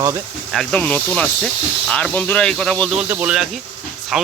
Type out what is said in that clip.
হবে, একদম নতুন আসছে। আর বন্ধুরা, এই কথা বলতে বলতে বলে রাখি, সাউন্ড।